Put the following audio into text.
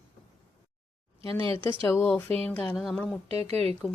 ഞാൻ നേരത്തെ stove off ചെയ്യാൻ കാരണം നമ്മൾ മുട്ടയൊക്കെ ഒഴിക്കുമ്പോൾ.